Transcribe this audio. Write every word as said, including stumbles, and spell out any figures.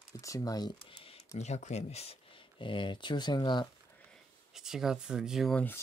いちまいにひゃくえんです。えー、抽選がしちがつじゅうごにち。